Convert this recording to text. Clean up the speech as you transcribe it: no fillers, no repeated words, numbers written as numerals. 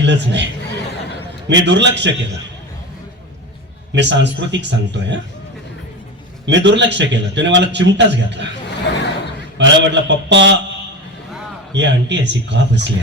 पाहिलंच नाही. मी दुर्लक्ष केलं. मी सांस्कृतिक सांगतोय हं. मी दुर्लक्ष केलं. त्याने मला चिमटाच घेतला. मला म्हटलं, "पप्पा, ये आंटी ऐसी का बसली?"